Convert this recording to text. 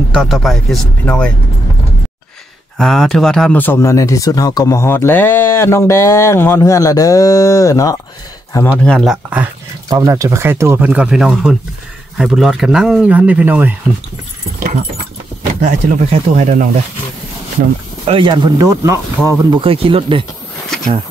ຕອນຕໍ່ໄປພີ່ນ້ອງເອີຍ. ຖືວ່າທ່ານຜູ້ຊົມເນາະ ໃນທີ່ສຸດເຮົາກໍມາຮອດແລ້ວ ນ້ອງແດງ ຮອດເຮືອນລະເດີເນາະ ມາຮອດເຮືອນລະ. ປ້າບຸນນຳຈະໄປໄຂຕູ້ເພິ່ນກ່ອນພີ່ນ້ອງ ພຸ້ນ ໃຫ້ບຸນຫຼອດກໍນັ່ງຢູ່ຫັ້ນເດ້ພີ່ນ້ອງເອີຍ ເນາະ. ແລ້ວອາດຈະລົງໄປໄຂຕູ້ໃຫ້ເດີນ້ອງເດີ ນ້ອງເອີຍ ຢ້ານເພິ່ນໂດດເນາະ ເພາະວ່າເພິ່ນບໍ່ເຄີຍຂີ່ລົດເດ້.